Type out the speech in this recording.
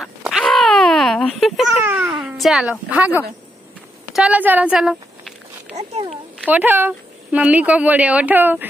चलो भागो, चलो चलो चलो, उठो, मम्मी को बोले उठो।